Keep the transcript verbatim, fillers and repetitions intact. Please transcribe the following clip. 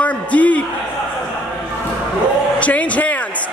Arm deep. Change hands.